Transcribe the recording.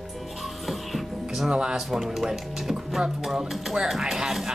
Because in the last one we went to the Corrupt World, where I had